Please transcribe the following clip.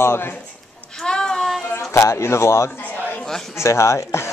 Hi. Pat, you in the vlog? What? Say hi.